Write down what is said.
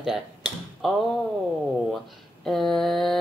That. Oh.